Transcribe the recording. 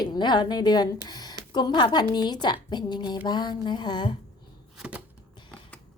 นะคะในเดือนกุมภาพันธ์นี้จะเป็นยังไงบ้างนะคะ